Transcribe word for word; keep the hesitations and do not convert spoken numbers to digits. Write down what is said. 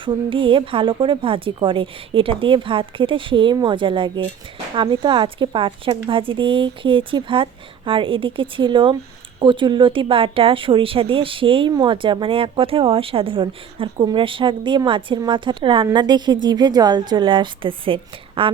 রসুন দিয়ে ভালো করে ভাজি করে, এটা দিয়ে ভাত খেতে সেই মজা লাগে। আমি তো আজকে পাট শাক ভাজি দিয়েই খেয়েছি ভাত। আর এদিকে ছিল কচুরলতি বাটা সরিষা দিয়ে, সেই মজা, মানে এক কথায় অসাধারণ। আর কুমড়ার শাক দিয়ে মাছের মাথা রান্না দেখে জিভে জল চলে আসতেছে।